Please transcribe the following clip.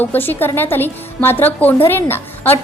चौकशी करण्यात आली. मात्र कोंढरेंना